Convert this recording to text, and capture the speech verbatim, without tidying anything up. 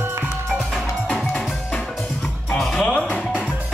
Uh-huh.